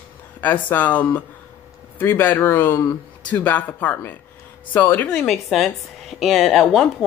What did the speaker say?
as some 3-bedroom, 2-bath apartment. So it didn't really make sense. And at one point,